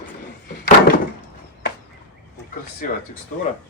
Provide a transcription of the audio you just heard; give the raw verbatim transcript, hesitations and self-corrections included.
Ну, красива текстура.